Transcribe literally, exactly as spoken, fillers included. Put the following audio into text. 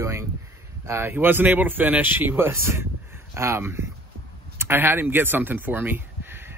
Doing. Uh, he wasn't able to finish. He was, um, I had him get something for me.